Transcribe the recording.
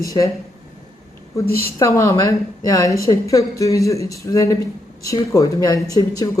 Dişe. Bu diş tamamen yani şey köktü. Üzerine bir çivi koydum. Yani içe bir çivi.